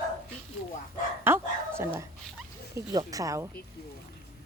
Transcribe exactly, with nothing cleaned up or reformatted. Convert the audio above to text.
พริกหยวก เอ้าสันว่า พริกหยวกขาว พริกหยวก